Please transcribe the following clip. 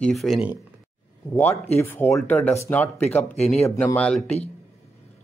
if any. What if Holter does not pick up any abnormality?